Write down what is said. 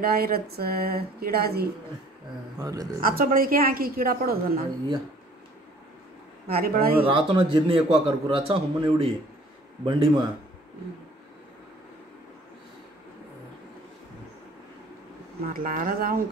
कीड़ा रच, कीड़ा जी। आचो बळे के आंकी कीड़ा पड़ो जना। भारी बड़ा। रातोना जर्नी ఎక్కువ करकुराचा हमन एवढी बंडी मा। मार लारा जाऊं।